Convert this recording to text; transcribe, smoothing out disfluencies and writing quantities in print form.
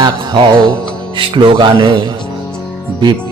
এক হও স্লোগানে।